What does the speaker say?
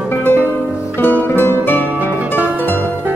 (no speech)